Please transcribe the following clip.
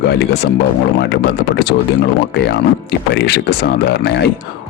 കാലിക സംഭവങ്ങളുമായിട്ട് ബന്ധപ്പെട്ട ചോദ്യങ്ങളുമൊക്കെയാണ് ഈ പരീക്ഷയ്ക്ക് സാധാരണയായി.